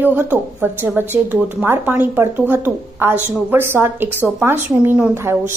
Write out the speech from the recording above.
હતો. વચ્ચે વચ્ચે ધોધમાર પાણી પડતું હતું. આજનો વરસાદ 105 મીમી નોંધાયો છે.